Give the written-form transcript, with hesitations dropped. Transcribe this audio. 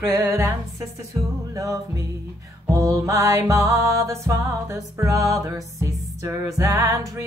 Ancestors who love me, all my mother's father's brothers, sisters and.